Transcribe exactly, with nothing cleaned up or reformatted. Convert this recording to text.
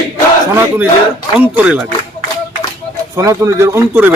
সনাতনীদের অন্তরে লাগে, সনাতনীদের অন্তরে।